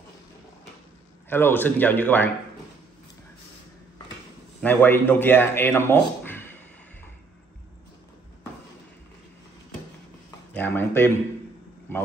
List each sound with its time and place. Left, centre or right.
1.3 s speech: centre
4.6 s a man's voice: centre
10.5 s speech: centre